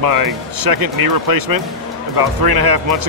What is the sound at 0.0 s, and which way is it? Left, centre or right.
Speech, right.